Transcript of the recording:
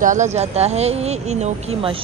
डाला जाता है ये इनोकी।